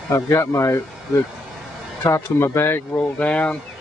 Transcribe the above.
I've got the tops of my bag rolled down.